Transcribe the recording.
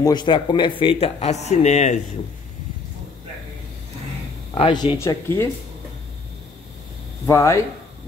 Mostrar como é feita a Sinésio. A gente aqui vai